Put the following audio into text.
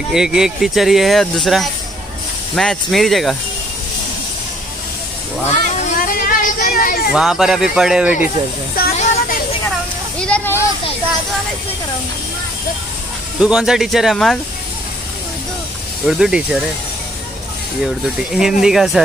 एक टीचर ये है, दूसरा मैथ्स मेरी जगह। वहाँ पर अभी पढ़े हुए टीचर्स हैं। इधर नहीं होता है। तू कौन सा टीचर है अहमद? उर्दू टीचर है ये, उर्दू टीचर। हिंदी का सर।